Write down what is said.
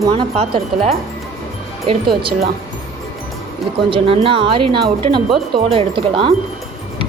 பாத்திரத்தில் எடுத்து வச்சிடலாம். இது கொஞ்சம் நல்லா ஆறினா விட்டு நம்ம தோலை எடுத்துக்கலாம்.